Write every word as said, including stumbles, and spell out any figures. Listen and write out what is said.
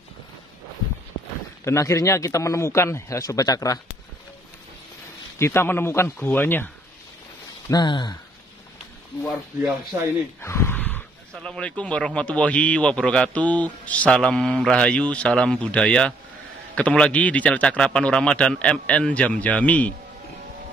Dan akhirnya kita menemukan ya, Sobat Cakra. Kita menemukan guanya. Nah, luar biasa ini. Assalamualaikum warahmatullahi wabarakatuh. Salam rahayu, salam budaya. Ketemu lagi di channel Cakra Panorama dan M N Jamjami.